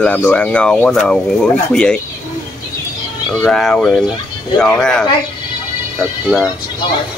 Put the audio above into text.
Làm đồ ăn ngon quá nào quý vị. Rau rồi ngon ha, thịt nè.